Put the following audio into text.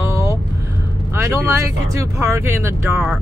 I don't like to park in the dark.